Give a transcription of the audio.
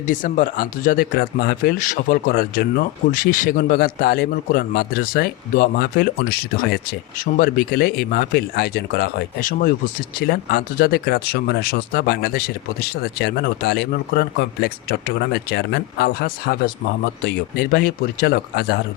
December আন্তর্জাতিক কেরাত মাহফিল সফল করার জন্য খুলশী সেগুনবাগান তালিমুল কোরআন মাদ্রাসায় দোয়া মাহফিল অনুষ্ঠিত হয়েছে। সোমবার বিকেলে এই মাহফিল আয়োজন করা হয়। এ সময় উপস্থিত ছিলেন আন্তর্জাতিক কেরাত সম্মেলন সংস্থা বাংলাদেশের প্রতিষ্ঠাতা চেয়ারম্যান ও তালিমুল কোরআন কমপ্লেক্স চট্টগ্রামের চেয়ারম্যান আলহাজ হাফেজ মোহাম্মদ তৈয়ব, নির্বাহী পরিচালক আজহার।